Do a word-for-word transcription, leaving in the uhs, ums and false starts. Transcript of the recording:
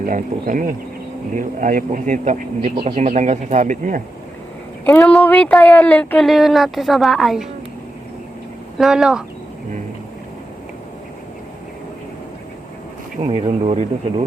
Kailangan po kami. Hindi, ayaw po kasi, ta- hindi po kasi matanggal sa sabit niya. Inumuwi tayo, likiliyo natin sa bahay. Nolo. Hmm. Oh, mayroon duri doon sa dulo.